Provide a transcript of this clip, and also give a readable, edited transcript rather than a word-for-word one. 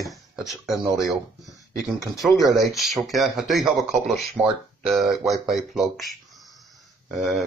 It's Inaudio. You can control your lights, okay? I do have a couple of smart Wi-Fi plugs.